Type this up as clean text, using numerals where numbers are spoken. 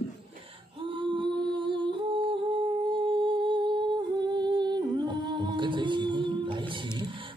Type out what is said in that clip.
我们跟着一起来一起。